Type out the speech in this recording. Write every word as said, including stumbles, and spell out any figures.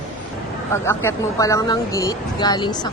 Pag akyat mo pa lang ng gate, galing sa